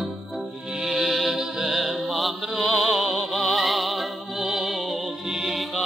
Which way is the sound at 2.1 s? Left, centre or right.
Centre.